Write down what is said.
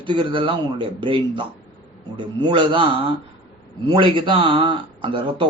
எடுத்துக்கிறதெல்லாம் உன்னுடைய பிரெயின் தான், உன்னுடைய மூளை தான். மூளைக்கு தான் அந்த ரத்த.